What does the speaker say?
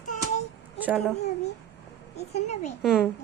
চলো। হুম।